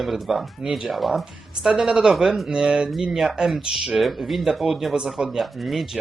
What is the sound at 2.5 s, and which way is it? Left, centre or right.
Speech, right.